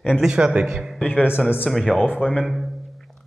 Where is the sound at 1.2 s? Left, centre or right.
Right.